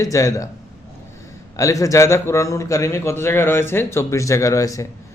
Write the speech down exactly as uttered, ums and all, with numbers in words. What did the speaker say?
জায়দা। আলিফে জায়দা কোরআনুল কারিমে কত জায়গায় রয়েছে? চব্বিশ জায়গায় রয়েছে।